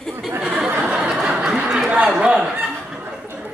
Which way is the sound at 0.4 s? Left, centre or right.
Centre.